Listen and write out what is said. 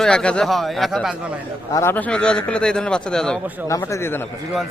1000। হ্যাঁ, 1000 বাঁচবে না। আর আপনার সঙ্গে যোগাযোগ করলে তো এই ধরনের বাচ্চা দেওয়া যাবে। অবশ্যই। নাম্বারটা দিয়ে দেন আপনার। 01।